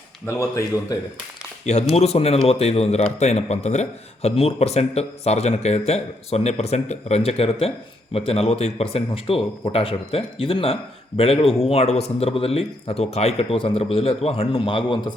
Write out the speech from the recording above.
45 ಅಂತ ಇದೆ. ಈ 13-0-45 ಅಂದರೆ ಅರ್ಥ ಏನಪ್ಪ ಅಂತಂದರೆ, 13% ಸಾರಜನಕ ಇರುತ್ತೆ, 0% ರಂಜಕ ಇರುತ್ತೆ ಮತ್ತು 45%ನಷ್ಟು ಪೊಟ್ಯಾಶ್ ಇರುತ್ತೆ. ಇದನ್ನು ಬೆಳೆಗಳು ಹೂವಾಡುವ ಸಂದರ್ಭದಲ್ಲಿ ಅಥವಾ ಕಾಯಿ ಕಟ್ಟುವ ಸಂದರ್ಭದಲ್ಲಿ ಅಥವಾ ಹಣ್ಣು ಮಾಗುವಂಥ.